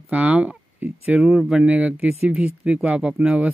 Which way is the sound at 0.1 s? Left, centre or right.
Right.